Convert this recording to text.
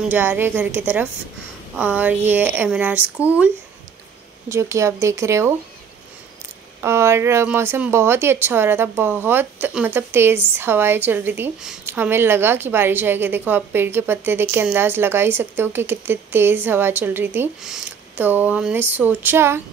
हम जा रहे हैं घर की तरफ और ये MNR school जो कि आप देख रहे हो। और मौसम बहुत ही अच्छा हो रहा था, बहुत मतलब तेज़ हवाएं चल रही थी। हमें लगा कि बारिश आएगी। देखो आप पेड़ के पत्ते देख के अंदाज़ लगा ही सकते हो कि कितनी तेज़ हवा चल रही थी। तो हमने सोचा।